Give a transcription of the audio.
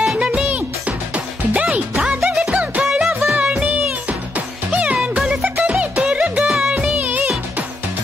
வேணும் நீ, டேய் காதலிக்கும் களவாணி, என் கொலுசுக்கு நீ திருகாணி.